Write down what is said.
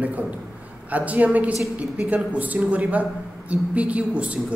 ଦେଖନ୍ତୁ, ଆଜି ଆମେ କିଛି ଟିପିକାଲ କୋଶ୍ଚିନ୍ କରିବା, EPQ question.